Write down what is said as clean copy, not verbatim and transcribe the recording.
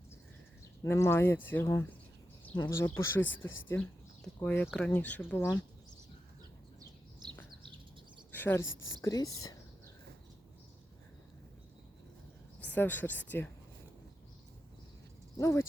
Немає цього вже пушистості, такої, як раніше була. Шерсть скрізь. Все в шерсті. Ну,